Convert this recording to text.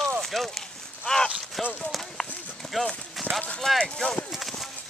Go. Go. Go. Drop the flag. Go.